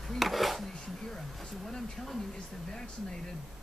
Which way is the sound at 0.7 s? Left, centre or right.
Centre.